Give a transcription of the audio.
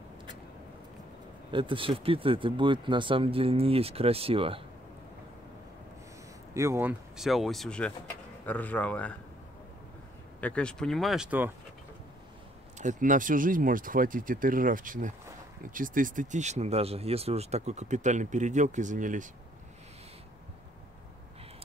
Это все впитывает и будет на самом деле не есть красиво. И вон, вся ось уже ржавая. Я, конечно, понимаю, что это на всю жизнь может хватить этой ржавчины. Чисто эстетично даже, если уже такой капитальной переделкой занялись.